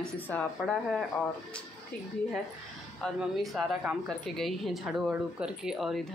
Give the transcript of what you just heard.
शीशा पड़ा है और ठीक भी है। और मम्मी सारा काम करके गई हैं, झाड़ू वाड़ू करके। और इधर।